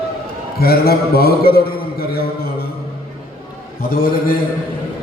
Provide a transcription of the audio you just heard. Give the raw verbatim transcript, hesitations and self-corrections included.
കാരണം ബാവുക്ക തുടങ്ങി നമുക്കറിയാവുന്നതാണ്. അതുപോലെ തന്നെ.